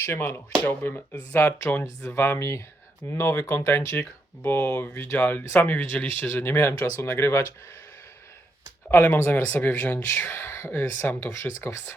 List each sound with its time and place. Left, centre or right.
0.0 s speech: left
8.9 s speech: left